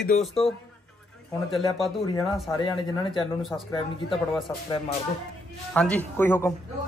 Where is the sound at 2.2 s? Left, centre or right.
Centre.